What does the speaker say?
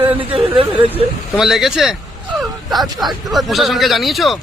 নিচে ফেলে ফেলেছে। তোমার লেগেছে? তার থাকতে পারছি না। প্রশাসনকে জানিয়েছো?